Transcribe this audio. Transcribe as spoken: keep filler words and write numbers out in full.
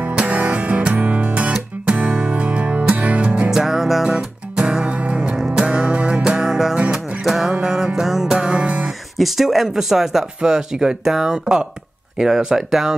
Down, down, up, down, down, down, down, down, down, up, down, down. You still emphasize that first, you go down, up. You know, it's like down,